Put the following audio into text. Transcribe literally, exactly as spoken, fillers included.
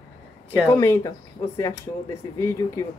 Tchau. E comenta o que você achou desse vídeo, que